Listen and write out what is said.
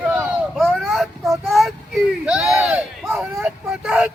Bharat Mata key Bharat Mata.